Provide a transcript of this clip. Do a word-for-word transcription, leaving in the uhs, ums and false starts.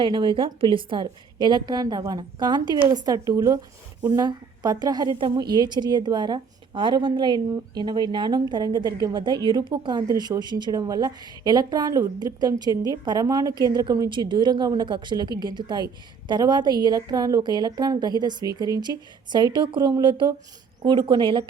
ఎనభైగా పిలుస్తారు. ఎలక్ట్రాన్ రవాణా. కాంతి వ్యవస్థ టూలో ఉన్న పత్రహరితము ఏ చర్య ద్వారా ఆరు వందల ఎనభై నానోమ్ తరంగదైర్ఘ్యం వద్ద ఎరుపు కాంతిని శోషించడం వల్ల ఎలక్ట్రాన్లు ఉద్రిక్తం చెంది పరమాణు కేంద్రకం నుంచి దూరంగా ఉన్న కక్షలోకి గెంతుతాయి. తర్వాత ఈ ఎలక్ట్రాన్లు ఒక ఎలక్ట్రాన్ గ్రహీత స్వీకరించి సైటోక్రోములతో కూడుకున్న ఎలక్ట్రాన్.